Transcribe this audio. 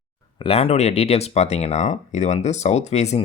லேண்டோடைய details பார்த்தீங்கன்னா, இது வந்து சவுத் ஃபேஸிங்.